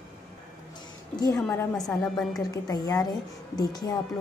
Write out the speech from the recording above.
ये हमारा मसाला बन करके तैयार है। देखिए आप लोग।